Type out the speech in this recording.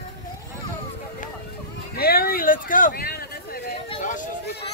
Mary, let's go.